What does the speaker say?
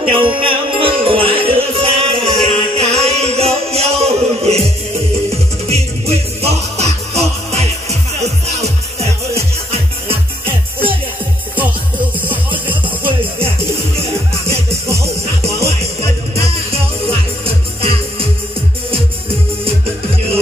Châu cao măng quả đưa sang nhà trai đón dâu về. Kiên quyết có ta có mày sao lẽ mày làm em có thương có nhớ vào quê nhà. Nghe khổ ngoài tình ta, ngoài tình ta.